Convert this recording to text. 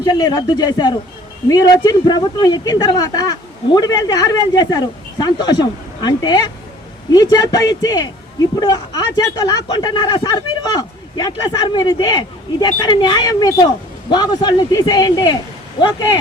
పెన్షన్ని రద్దు చేశారు. మీరు వచ్చిన ప్రభుత్వం ఎక్కిన తర్వాత 3000 6000 చేశారు. సంతోషం. అంటే ఈ చేత్తో ఇచ్చి ఇప్పుడు ఆ చేత్తో లాక్కుంటున్నారా సార్ మీరు? ఎట్లా సార్ మీరు? ఇది ఎక్కడ న్యాయం మీకు? బోగసోళ్ళని తీసేయండి, ఓకే.